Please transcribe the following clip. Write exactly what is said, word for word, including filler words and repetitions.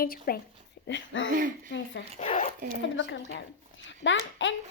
En çok ben seviyorum. Neyse. Hadi bakalım koyalım. Ben en